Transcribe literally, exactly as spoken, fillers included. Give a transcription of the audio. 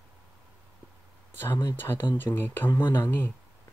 잠을 자던 중에 경문왕이.